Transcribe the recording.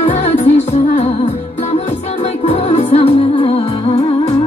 Îmbrățișa, la mulți ani, măicuța mea.